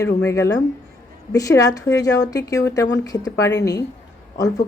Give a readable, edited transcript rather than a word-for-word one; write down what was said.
রুমে গেলাম। বেশি রাত হয়ে যাওয়াতে কেউ তেমন খেতে পারেনি, অল্প।